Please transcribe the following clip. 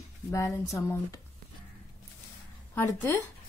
Balance amount. அடுத்து.